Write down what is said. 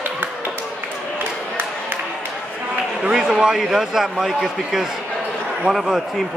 The reason why he does that, Mike, is because one of a team